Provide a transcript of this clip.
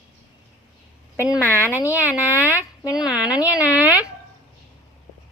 เป็นหมานะเนี่ยนะ เป็นหมานะเนี่ยนะ